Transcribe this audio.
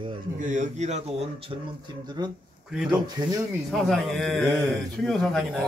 그러니까 여기라도 온 젊은 팀들은 그래도 그런 개념이 있는 사상에 사람들. 충효 사상이나.